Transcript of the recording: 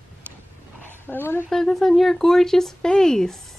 I want to focus on your gorgeous face.